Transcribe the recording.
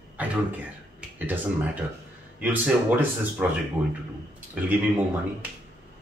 I don't care. It doesn't matter. You'll say, what is this project going to do? Will give me more money?